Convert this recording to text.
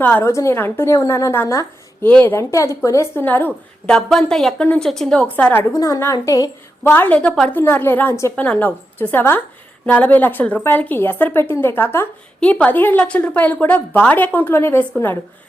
ఆ రోజు నేను అంటూనే ఉన్నానా నాన్న, ఏదంటే అది కొనేస్తున్నారు, డబ్బంతా ఎక్కడి నుంచి వచ్చిందో ఒకసారి అడుగు నాన్న అంటే వాళ్ళేదో పడుతున్నారులేరా అని చెప్పని అన్నావు. చూసావా, 40 లక్షల రూపాయలకి ఎసరు పెట్టిందే కాక ఈ 17 లక్షల రూపాయలు కూడా వాడి అకౌంట్లోనే వేసుకున్నాడు.